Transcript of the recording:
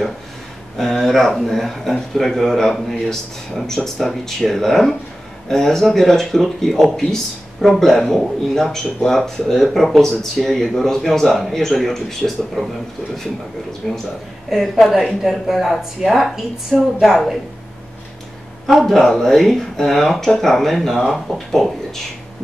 Radny, którego radny jest przedstawicielem, zawierać krótki opis problemu i na przykład propozycję jego rozwiązania, jeżeli oczywiście jest to problem, który wymaga rozwiązania. Pada interpelacja i co dalej? A dalej czekamy na odpowiedź.